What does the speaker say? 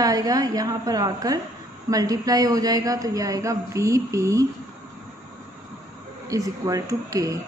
आएगा, यहाँ पर आकर मल्टीप्लाई हो जाएगा, तो ये आएगा VP is equal to K।